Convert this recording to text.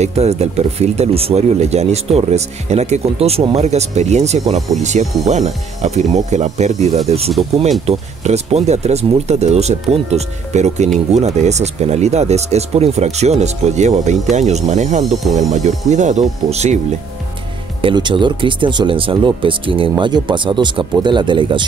Desde el perfil del usuario Leyanis Torres, en la que contó su amarga experiencia con la policía cubana, afirmó que la pérdida de su documento responde a 3 multas de 12 puntos, pero que ninguna de esas penalidades es por infracciones, pues lleva 20 años manejando con el mayor cuidado posible. El luchador Cristian Solenzán López, quien en mayo pasado escapó de la delegación